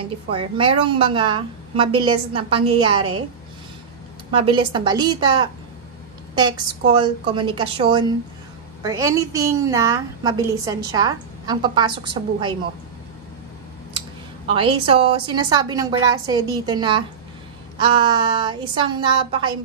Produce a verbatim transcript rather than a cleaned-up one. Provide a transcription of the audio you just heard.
twenty-four. Merong mga mabilis na pangyayari, mabilis na balita, text, call, komunikasyon, or anything na mabilisan siya ang papasok sa buhay mo. Okay, so sinasabi ng baraha sa'yo dito na uh, isang napaka